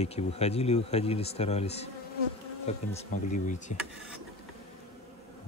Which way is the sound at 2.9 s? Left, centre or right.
Centre.